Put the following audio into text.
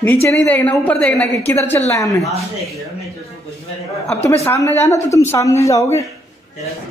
नीचे नहीं देखना, ऊपर देखना कि किधर चलना है हमें। अब तुम्हें सामने जाना तो तुम सामने जाओगे।